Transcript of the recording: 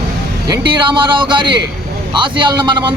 NT Ramarao గారి ఆశయాలను మనం.